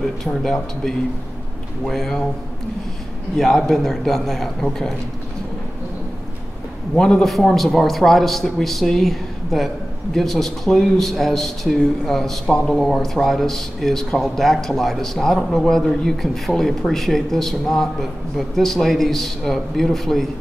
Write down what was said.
It turned out to be, well, yeah, I've been there and done that. Okay. One of the forms of arthritis that we see that gives us clues as to spondyloarthritis is called dactylitis. Now, I don't know whether you can fully appreciate this or not, but this lady's beautifully